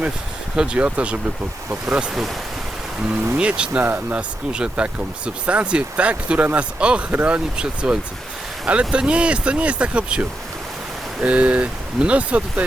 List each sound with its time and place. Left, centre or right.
0.5 s speech: centre
3.3 s speech: centre
4.5 s speech: centre